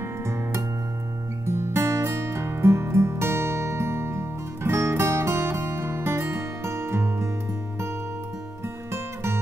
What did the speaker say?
(no speech)